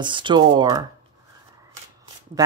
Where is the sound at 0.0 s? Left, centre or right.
Centre.